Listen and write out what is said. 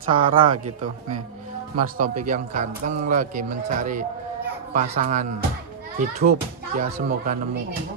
Cara gitu nih, Mas Topik yang ganteng lagi mencari pasangan hidup ya, semoga nemu.